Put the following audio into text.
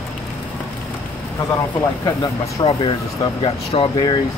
Because I don't feel like cutting up my strawberries and stuff. We got strawberries.